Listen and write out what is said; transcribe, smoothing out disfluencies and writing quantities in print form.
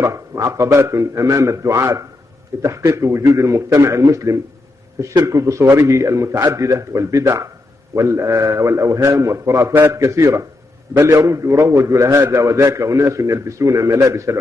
وعقبات أمام الدعاة لتحقيق وجود المجتمع المسلم، فالشرك بصورة المتعددة والبدع والأوهام والخرافات كثيرة، بل يروج لهذا وذاك أناس يلبسون ملابس.